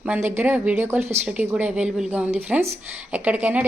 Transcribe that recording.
మన దగ్గర video call facility కూడా అవైలబుల్గా ఉంది ఫ్రెండ్స్. ఎక్కడికైనా.